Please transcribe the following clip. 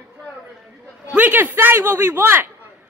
We can say what we want.